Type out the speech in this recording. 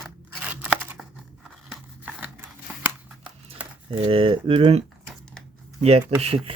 Ürün yaklaşık